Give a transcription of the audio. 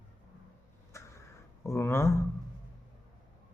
Aruna.